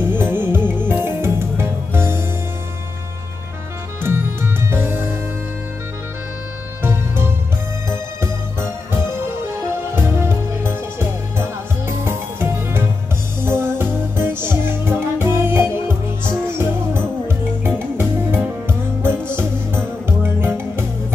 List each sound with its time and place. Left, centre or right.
0.1 s music: right
4.0 s music: right
6.8 s music: right